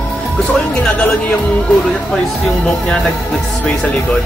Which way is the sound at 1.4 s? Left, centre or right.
Centre.